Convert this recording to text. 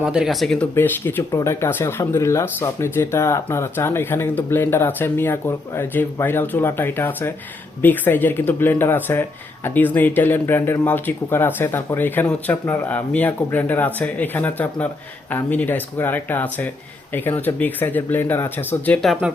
আমাদের কাছে কিন্তু বেশ কিছু প্রোডাক্ট আছে আলহামদুলিল্লাহ। সো আপনি যেটা আপনারা চান, এখানে কিন্তু ব্লেন্ডার আছে, মিয়াকোর যে ভাইরাল চুলাটা এটা আছে, বিগ সাইজের কিন্তু ব্লেন্ডার আছে, আর ডিজনি ইটালিয়ান ব্র্যান্ডের মাল্টি কুকার আছে। তারপরে এখানে হচ্ছে আপনার মিয়াকো ব্র্যান্ডের আছে, এখানে হচ্ছে আপনার mini rice cooker আরেকটা আছে, এখানে হচ্ছে বিগ সাইজের ব্লেন্ডার আছে। সো যেটা আপনার